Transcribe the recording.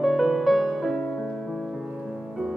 (no speech)